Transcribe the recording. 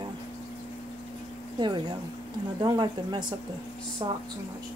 There we go. And I don't like to mess up the sock too much.